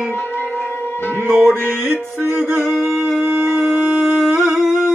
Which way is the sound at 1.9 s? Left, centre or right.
Right.